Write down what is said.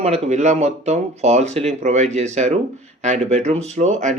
మనకు విల్లా మొత్తం fall ceiling provide చేశారు. And బెడ్రూమ్స్లో and.